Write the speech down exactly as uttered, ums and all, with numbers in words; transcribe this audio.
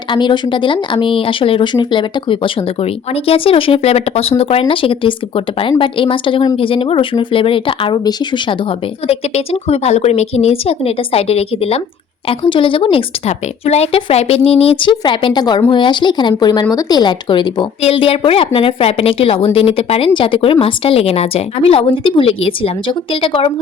আমি রসুনটা দিলাম। আমি আসলে রসুনের ফ্লেভারটা খুবই পছন্দ করি। অনেকে আছে রসুনের ফ্লেভারটা পছন্দ করেন না, সেক্ষেত্রে স্কিপ করতে পারেন। বাট এই মাছটা যখন আমি ভেজে নেবো, রসুনের ফ্লেভার এটা আরো বেশি সুস্বাদু হবে। তো দেখতে পেয়েছেন, খুবই ভালো করে মেখে নিয়েছি। এখন এটা সাইডে রেখে দিলাম। এখন চলে যাব নেক্সট ধাপে। চুলায় একটা ফ্রাই প্যান নিয়ে নিয়েছি। ফ্রাই প্যানটা গরম হয়ে আসলে এখানে আমি পরিমাণ মতো তেল অ্যাড করে দিব। তেল দেওয়ার পরে আপনারা ফ্রাই প্যানে একটু লবণ দিয়ে নিতে পারেন, যাতে করে মাছটা লেগে না যায়। আমি লবণ দিতে ভুলে গিয়েছিলাম। যখন তেলটা গরম।